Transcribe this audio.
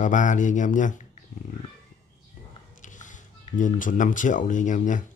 K3 đi anh em nhé. Nhân cho 5 triệu đi anh em nhé.